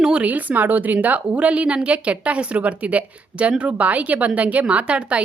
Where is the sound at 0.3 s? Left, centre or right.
Right.